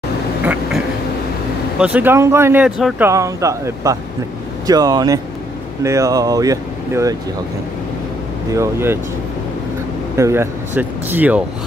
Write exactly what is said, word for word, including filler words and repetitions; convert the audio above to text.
我是钢管列车长的八零九年六月六月几号？看，六月几？六月十九。